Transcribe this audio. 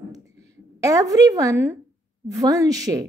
Everyone one shade.